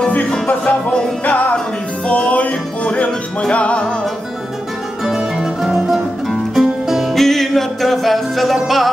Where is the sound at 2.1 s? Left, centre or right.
Left.